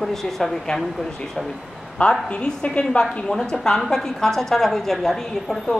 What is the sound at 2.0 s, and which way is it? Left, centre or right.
A woman's voice, left.